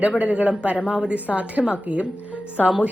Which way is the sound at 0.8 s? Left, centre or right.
Right.